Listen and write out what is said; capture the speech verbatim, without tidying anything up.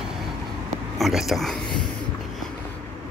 Acá está.